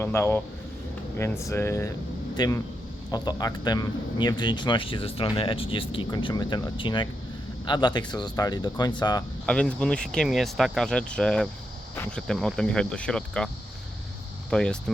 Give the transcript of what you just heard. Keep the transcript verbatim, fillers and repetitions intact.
Wyglądało, więc y, tym oto aktem niewdzięczności ze strony E trzydzieści kończymy ten odcinek, a dla tych, co zostali do końca. A więc bonusikiem jest taka rzecz, że muszę tym autem jechać do środka. To jest